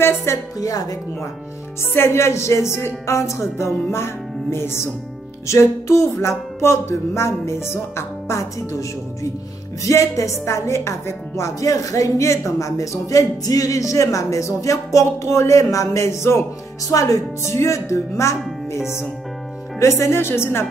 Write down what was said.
Fais cette prière avec moi. Seigneur Jésus, entre dans ma maison. Je t'ouvre la porte de ma maison à partir d'aujourd'hui. Viens t'installer avec moi. Viens régner dans ma maison. Viens diriger ma maison. Viens contrôler ma maison. Sois le Dieu de ma maison. Le Seigneur Jésus n'a